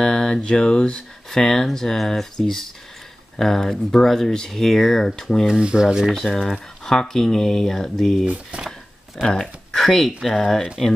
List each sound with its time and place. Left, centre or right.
0.0 s speech: centre
5.5 s speech: centre
6.1 s speech: centre
8.3 s speech: right
8.6 s a sound: centre
9.3 s speech: centre